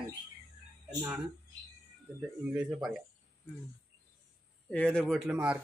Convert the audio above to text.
എന്നാണ് ഇതിന്റെ ഇംഗ്ലീഷിൽ പറയാം. ഏത് വീട്ടിലും ആർക്ക്.